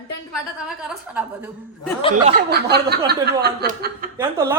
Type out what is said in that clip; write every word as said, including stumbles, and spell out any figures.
Content માટે તમે કરો છો ને આ બધું. લાવો, મારે તો content વાળા તો એમ તો.